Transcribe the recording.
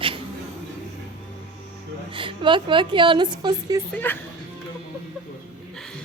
Bak bak ya, nasıl pas kesiyor.